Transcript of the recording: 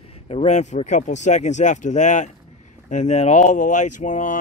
It ran for a couple seconds after that, and then all the lights went on.